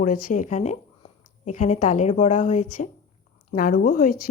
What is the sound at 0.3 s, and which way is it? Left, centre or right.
Speech, left.